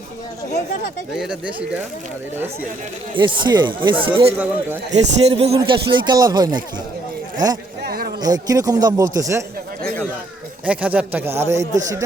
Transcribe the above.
এটা দেশিটা আর এটা ACI. ACI, এসিআইয়ের বেগুন কি আসলে এই কালার হয় নাকি? হ্যাঁ, কিরকম দাম বলতেছে? 1000 টাকা। আর এই দেশিটা?